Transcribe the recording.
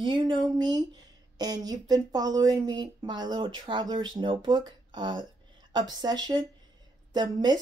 You know me, and you've been following me, my little traveler's notebook obsession. The